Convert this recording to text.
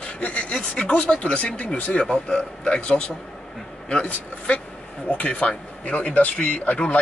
It goes back to the same thing you say about the exhaust. You know, it's fake. Okay, fine. You know, industry, I don't like.